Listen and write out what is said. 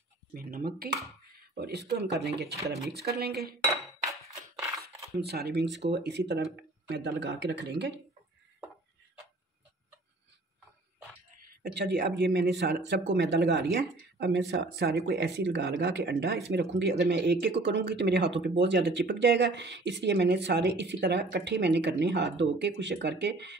नमक की, और इसको हम कर लेंगे अच्छी तरह मिक्स कर लेंगे। हम सारे विंग्स को इसी तरह मैदा लगा के रख लेंगे। अच्छा जी, अब ये मैंने सबको मैदा लगा लिया है। अब मैं सारे को ऐसे ही लगा लगा के अंडा इसमें रखूँगी। अगर मैं एक एक को करूँगी तो मेरे हाथों पे बहुत ज़्यादा चिपक जाएगा, इसलिए मैंने सारे इसी तरह इकट्ठे मैंने करने, हाथ धो के खुशक करके।